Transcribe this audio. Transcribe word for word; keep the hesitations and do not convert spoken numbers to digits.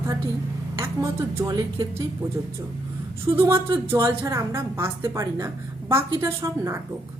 কথাটি একমাত্র জলের ক্ষেত্রেই প্রযোজ্য। শুধুমাত্র জল ছাড়া আমরা বাঁচতে পারি না, বাকিটা সব নাটক।